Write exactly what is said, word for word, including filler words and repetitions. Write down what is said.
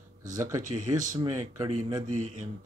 ځکه چې هیڅ مې کړي نه دي.